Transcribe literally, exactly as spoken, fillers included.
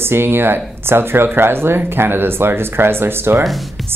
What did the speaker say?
Seeing you at South Trail Chrysler, Canada's largest Chrysler store.